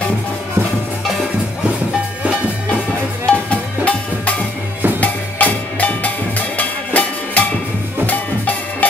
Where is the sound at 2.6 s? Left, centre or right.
Centre.